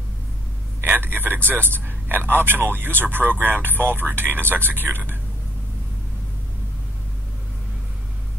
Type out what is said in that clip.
And if it exists, an optional user-programmed fault routine is executed.